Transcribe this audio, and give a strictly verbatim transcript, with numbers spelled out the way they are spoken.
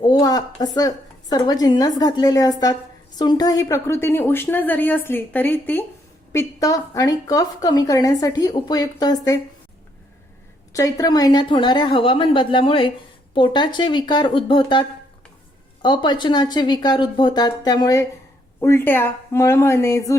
ओवा असं सर्व जिन्नस घातलेले असतात. सुंठ ही प्रकृतीने उष्ण जरी असली तरी ती पित्त आणि कफ कमी करण्यासाठी उपयुक्त असते. चैत्र महिन्यात होणाऱ्या हवामान बदलामुळे पोटाचे विकार उद्भवतात, अपचनाचे विकार उद्भवतात. त्यामुळे उलट्या, मळमळणे, जुलाब.